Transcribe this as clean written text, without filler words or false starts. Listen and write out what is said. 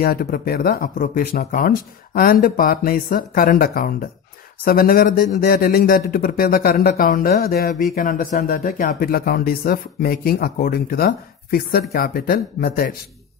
Have to prepare the appropriation accounts and partners current account. So whenever they are telling that to prepare the current account, we can understand that a capital account is making according to the fixed capital method.